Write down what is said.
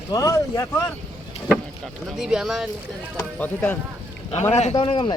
আমার হাতে তো অনেক।